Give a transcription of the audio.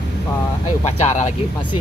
Upacara lagi, masih.